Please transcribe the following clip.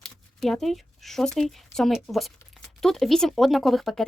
П'ятий, шостий, сьомий, восьмий. Тут вісім однакових пакетиків.